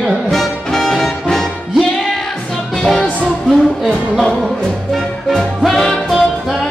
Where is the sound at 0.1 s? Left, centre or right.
Centre.